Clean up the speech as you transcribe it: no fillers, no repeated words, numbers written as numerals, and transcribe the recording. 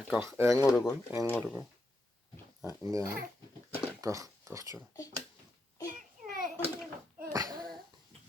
Qalx, ayağını ora qoy, ayağını ora qoy. Hə, indi ayağını. Qalx, qalx görüm.